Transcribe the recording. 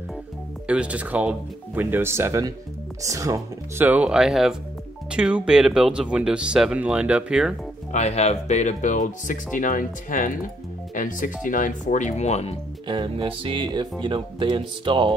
It was just called Windows 7. So I have two beta builds of Windows 7 lined up here. I have beta build 6910 and 6941, and I'm gonna see if, you know, they install.